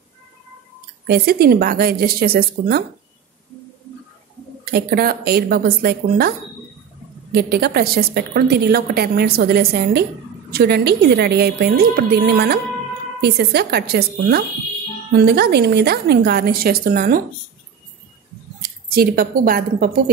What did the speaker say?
వేసి దీన్ని బాగా అడ్జస్ట్ చేసేసుకుందాం. ఎక్కడ ఎయిర్ బబుల్స్ లేకుండా గట్టిగా ప్రెస్ చేసి పెట్టుకోండి. దీన్ని ఇలా ఒక 10 మినిట్స్ వదిలేసేయండి. చూడండి, ఇది రెడీ అయిపోయింది. ఇప్పుడు దీన్ని మనం పీసెస్గా కట్ చేసుకుందాం. ముందుగా దీని మీద నేను గార్నిష్ చేస్తున్నాను. జీడిపప్పు, బాదం పప్పు.